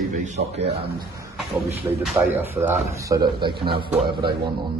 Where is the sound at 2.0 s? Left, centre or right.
Centre.